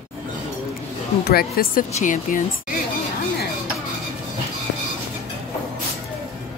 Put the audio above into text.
Breakfast of Champions.